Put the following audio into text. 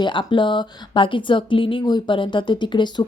आपलं बाकीचं क्लिनिंग होईपर्यंत ते तिकडे.